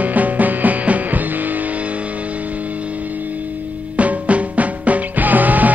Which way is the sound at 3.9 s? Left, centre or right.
Right.